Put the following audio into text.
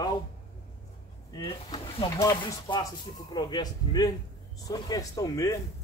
E nós vamos abrir espaço aqui pro progresso aqui mesmo, só em questão mesmo.